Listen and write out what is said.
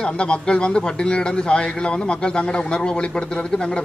அந்த மக்கள் வந்து பட்டினியில் கிடந்து சாயங்களை வந்து மக்கள் தங்களோட உணர்வை வெளிப்படுத்துறதுக்கு தங்களோட.